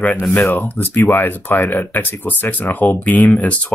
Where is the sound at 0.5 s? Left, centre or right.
Left.